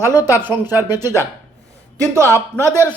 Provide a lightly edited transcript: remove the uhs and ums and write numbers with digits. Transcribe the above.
ভালো, তার সংসার বেঁচে যাক। কিন্তু আপনাদের